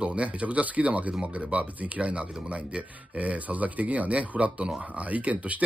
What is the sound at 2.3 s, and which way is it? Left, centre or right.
Speech, centre.